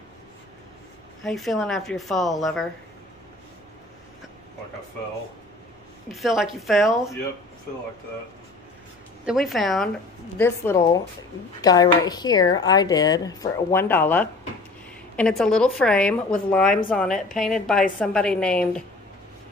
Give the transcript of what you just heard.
How you feeling after your fall, lover? Like I fell. You feel like you fell? Yep, I feel like that. Then we found this little guy right here, I did, for $1. And it's a little frame with limes on it, painted by somebody named